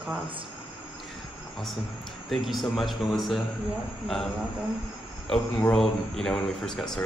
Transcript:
Cause. Awesome. Thank you so much, Melissa. Yep, you're welcome. OpenWorld, you know, when we first got started,